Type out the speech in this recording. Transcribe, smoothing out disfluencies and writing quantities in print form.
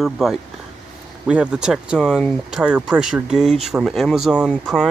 Bike. We have the Tekton tire pressure gauge from Amazon Prime.